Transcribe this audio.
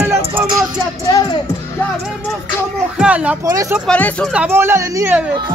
Cómo se atreve, ya vemos cómo jala, por eso parece una bola de nieve.